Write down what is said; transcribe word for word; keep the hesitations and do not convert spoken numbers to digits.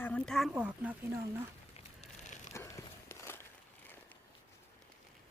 ทางมันทางออกเนาะพี่น้องเนาะ